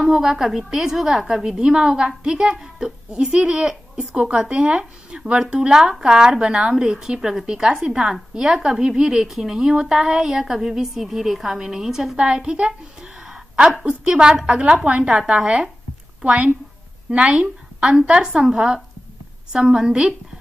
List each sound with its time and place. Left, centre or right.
0.0 s a woman's voice: centre
13.3 s a sound: centre
13.8 s a woman's voice: centre
17.1 s a woman's voice: right